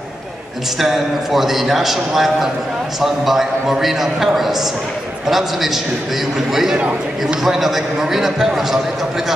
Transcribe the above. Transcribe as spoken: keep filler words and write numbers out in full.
And stand for the national anthem sung by Marina Paris. Mesdames et messieurs, veuillez vous lever et vous joindre avec Marina Paris à l'interprétation.